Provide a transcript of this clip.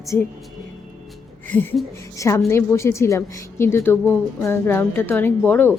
সামনেই বসেছিলাম, কিন্তু তবুও গ্রাউন্ডটা তো অনেক বড়।